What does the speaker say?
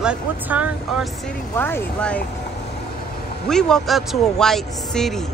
Like, what turned our city white? Like, we woke up to a white city.